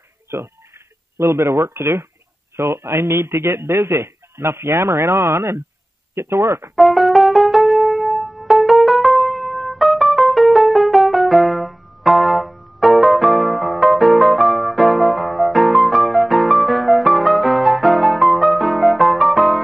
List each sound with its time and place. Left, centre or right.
0.3 s speech: right
6.7 s keyboard: centre